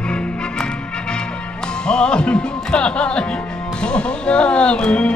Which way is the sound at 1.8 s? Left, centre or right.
Left.